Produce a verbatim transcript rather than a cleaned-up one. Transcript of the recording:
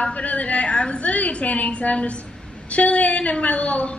Outfit of the day, I was literally tanning, so I'm just chilling in my little